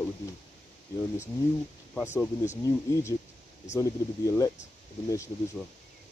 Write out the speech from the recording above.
Redeemed. You know, in this new Passover, in this new Egypt, it's only going to be the elect of the nation of Israel.